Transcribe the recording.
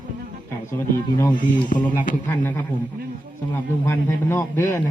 กล่าวสวัสดีพี่น้องที่เคารพรักทุกท่านนะครับผมสำหรับลุงพันธ์ไทยบ้านนอกเด้อนะ